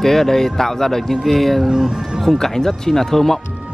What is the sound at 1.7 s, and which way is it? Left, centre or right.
Speech, centre.